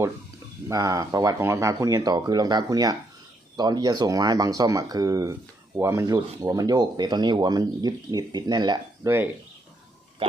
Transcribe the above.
ประวัติของรองเท้าคู่นี้กันต่อคือรองเท้าคู่เนี้ย ตอนที่จะส่งมาให้บางซ่อมอ่ะคือ หัวมันหลุดหัวมันโยก แต่ตอนนี้หัวมันยึดติดแน่นแล้วด้วย